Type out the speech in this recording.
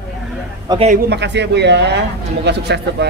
Oke Ibu, makasih ya Bu ya. Semoga sukses tetap.